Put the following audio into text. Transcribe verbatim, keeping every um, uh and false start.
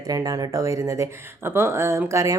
രണ്ടാണ് കേട്ടോ വരുന്നത്. അപ്പോൾ നമുക്കറിയാം.